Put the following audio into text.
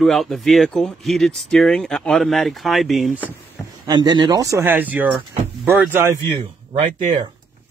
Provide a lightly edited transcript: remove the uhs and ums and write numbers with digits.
Throughout the vehicle, heated steering, automatic high beams, and then it also has your bird's eye view right there.